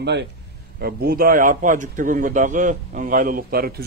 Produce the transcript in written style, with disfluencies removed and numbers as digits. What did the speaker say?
Мындай буудай, арпа жүктөгөнгө дагы ыңгайлуулуктары.